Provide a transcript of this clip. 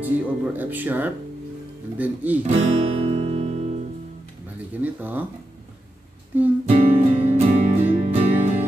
G over F sharp, and then E. Balikin ito. Tin, tin, tin, tin.